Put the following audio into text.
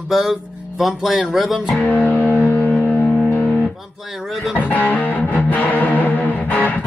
Both. If I'm playing rhythms,